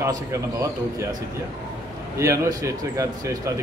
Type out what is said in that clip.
ප්‍රකාශ කරන බවත් ඔහු කියා සිටියා. ඒ අනුව ශ්‍රේෂ්ඨ.